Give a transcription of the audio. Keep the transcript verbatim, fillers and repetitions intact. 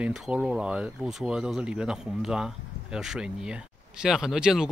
已经脱落了，露出的都是里边的红砖，还有水泥。现在很多建筑。